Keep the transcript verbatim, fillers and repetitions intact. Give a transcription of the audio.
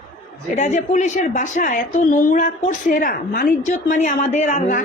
এটা যে পুলিশের বাসা এত নোংরা করছে এরা, মানিজ্যত মানে আমাদের আর।